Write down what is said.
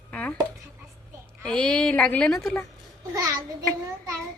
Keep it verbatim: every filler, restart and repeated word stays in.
आ ए, लागलं ना तुला? लागते ना.